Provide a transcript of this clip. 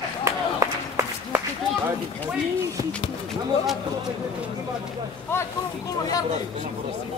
Hai, acolo, acolo, iarnă!